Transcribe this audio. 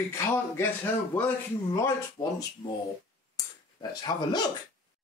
We can't get her working right once more. Let's have a look.